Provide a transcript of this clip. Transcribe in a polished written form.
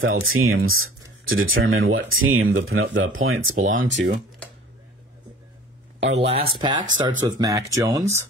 Teams to determine what team the points belong to. Our last pack starts with Mac Jones.